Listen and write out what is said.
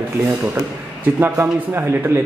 लेना टोटल। जितना कम इसमें हाईलाइटर लेते।